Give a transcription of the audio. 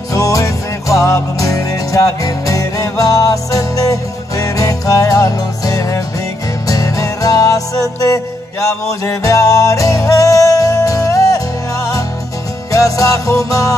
सोए से ख्वाब मेरे जागे तेरे वास्ते, तेरे ख्यालों से है भीगे मेरे रास्ते। क्या मुझे प्यार है कैसा खुमार।